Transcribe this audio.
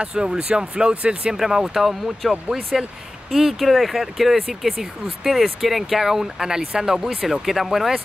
A su evolución Floatzel. Siempre me ha gustado mucho Buizel. Y quiero decir que si ustedes quieren que haga un analizando a Buizel o qué tan bueno es,